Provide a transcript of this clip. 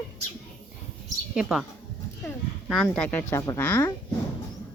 ஏப்பா, நானும் சாக்லேட் சாப்பிட்றேன்.